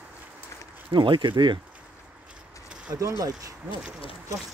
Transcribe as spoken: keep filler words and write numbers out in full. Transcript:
You don't like it, do you? I don't like, no, just.